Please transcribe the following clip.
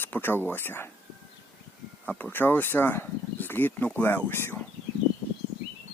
Почалося? А почався зліт нуклеусів.